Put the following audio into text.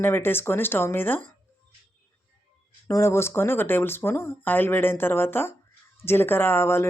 పెట్టేసుకొని స్టవ్ మీద నూనె పోసుకొని 1 table spoon oil వేడైన తర్వాత జీలకర్ర, ఆవాలు,